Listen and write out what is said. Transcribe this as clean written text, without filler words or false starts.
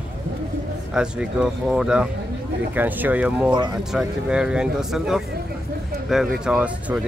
As we go further, we can show you more attractive area in Dusseldorf. Bear with us through.